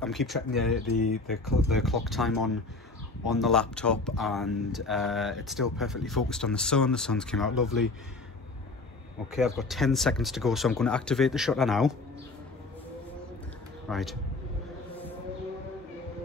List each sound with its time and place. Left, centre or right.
0.0 s speech: centre
9.3 s speech: centre
13.8 s a man's voice: centre